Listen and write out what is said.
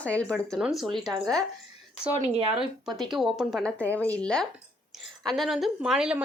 செயல்படுத்தணும்னு சொல்லிட்டாங்க. ஸோ நீங்கள் யாரும் இப்போதைக்கு ஓப்பன் பண்ண தேவையில்லை. அண்ட் then வந்து மாநில.